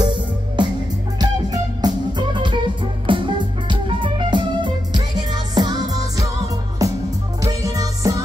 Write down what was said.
Breaking up someone's home, breaking up.